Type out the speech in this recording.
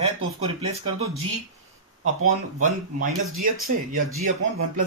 है तो उसको रिप्लेस कर दो g upon 1 minus GH से या g upon 1 plus.